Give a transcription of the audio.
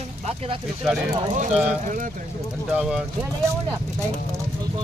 45, 50, 55.